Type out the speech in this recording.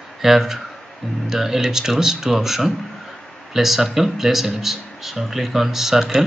Here the ellipse tools, two option, place circle, place ellipse. So click on circle.